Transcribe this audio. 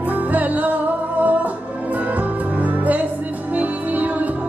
Hello, is it me you?